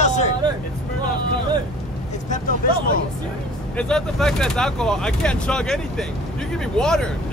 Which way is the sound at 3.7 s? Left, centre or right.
Centre.